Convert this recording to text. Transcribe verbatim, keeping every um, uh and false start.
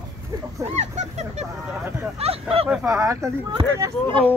Fue falta, fue falta, digo.